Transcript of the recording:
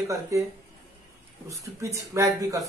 करके उसकी pitch match भी कर।